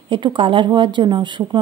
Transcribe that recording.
একটু কালার হওয়ার জন্য শুকনো।